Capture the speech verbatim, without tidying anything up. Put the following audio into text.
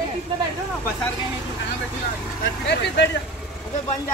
पसार गए हैं। कहाँ बैठेगा? बैठ जा। अबे बन जा।